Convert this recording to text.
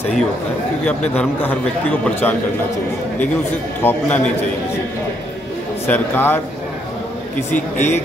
सही होता है, क्योंकि अपने धर्म का हर व्यक्ति को प्रचार करना चाहिए, लेकिन उसे थोपना नहीं चाहिए किसी को। सरकार किसी एक।